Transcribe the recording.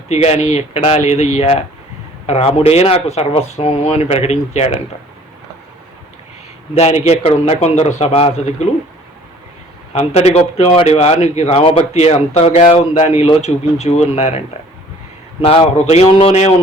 కానీ ఎక్కడా లేదయ్యా, రాముడే నాకు సర్వస్వము అని ప్రకటించాడంట. దానికి అక్కడున్న కొందరు సభాసదికులు, అంతటి గొప్పవాడి వానికి రామభక్తి అంతగా ఉందా నీలో చూపించు అన్నారంట. నా హృదయంలోనే.